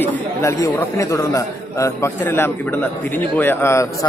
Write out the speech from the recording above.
നൽകിയ ഉറപ്പിനെ തുടർന്ന് ഭക്തരെല്ലാം ഇവിടുന്ന് പിരിഞ്ഞുപോയ.